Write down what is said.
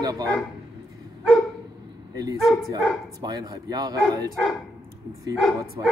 Waren. Ellie ist jetzt ja 2,5 Jahre alt. Im Februar.